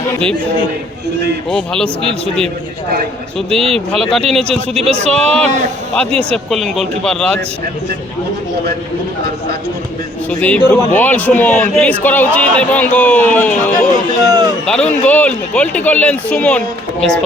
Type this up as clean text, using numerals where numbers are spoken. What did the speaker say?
সুদীপ, ও ভালো স্কিল সুদীপ, সুদীপ ভালো কাটিয়ে নিয়েছেন। সুদীপের শট পা দিয়ে সেভ করলেন goalkeeper Raj. Sudip, good ball Suman, finish করা উচিত এবং গোল, দারুণ গোল, গোলটি করলেন সুমন।